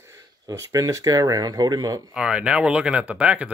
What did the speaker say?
So spin this guy around, hold him up. All right, now we're looking at the back of the